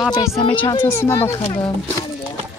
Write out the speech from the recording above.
Beslenme çantasına bakalım.